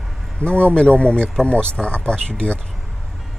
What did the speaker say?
Não é o melhor momento para mostrar a parte de dentro.